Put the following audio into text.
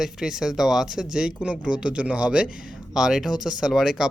Free size দেওয়া আছে, যেই কোনো গ্রোথের জন্য হবে। আর এটা হচ্ছে সালোয়ারের কাপড়।